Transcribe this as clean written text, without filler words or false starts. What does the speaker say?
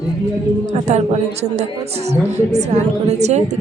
আর তারপর একজন দেখো স্নান করেছে।